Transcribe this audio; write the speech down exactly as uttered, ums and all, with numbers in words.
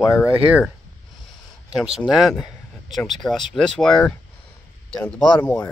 Wire right here. Comes from that, jumps across this wire, down to the bottom wire.